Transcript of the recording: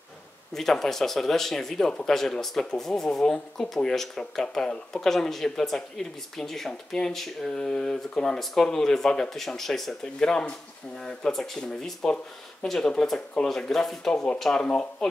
Witam Państwa serdecznie w wideo pokazie dla sklepu www.kupujesz.pl. Pokażemy dzisiaj plecak Irbis 55, wykonany z kordury, waga 1600 gram, plecak firmy Wisport. Będzie to plecak w kolorze grafitowo-czarno-oliwowym.